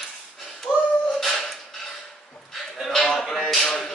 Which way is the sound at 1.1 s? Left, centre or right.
Centre.